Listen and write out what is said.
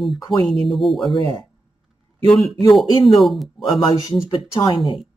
queen in the water here. You're in the emotions, but tiny.